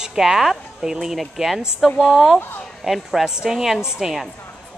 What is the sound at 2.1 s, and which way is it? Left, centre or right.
Speech, centre.